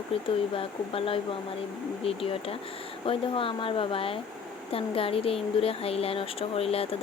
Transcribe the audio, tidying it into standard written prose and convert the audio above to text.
উপকৃত হইবা, খুব ভালো হইব আমার এই ভিডিওটা। ওই দেখো আমার বাবায় তান গাড়িরে ইন্দুরে খাইলা, নষ্ট করিলা। তো।